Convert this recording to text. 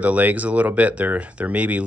The legs a little bit, they're maybe